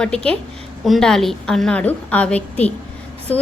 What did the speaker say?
మటుకే ఉండాలి అన్నాడు ఆ వ్యక్తి.